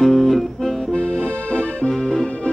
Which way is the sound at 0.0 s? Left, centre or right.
Centre.